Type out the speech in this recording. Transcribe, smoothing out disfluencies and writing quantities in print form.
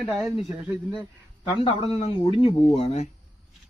ആയതിനു ശേഷം ഇതിന്റെ തണ്ട് അവിടെ നിന്ന് അങ്ങ് ഒടിഞ്ഞു പോവുകയാണേ.